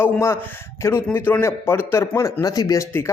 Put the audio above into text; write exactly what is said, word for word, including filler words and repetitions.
ભાવમાં ખેડૂત મિત્રોને પડતર પણ નથી બેસતી.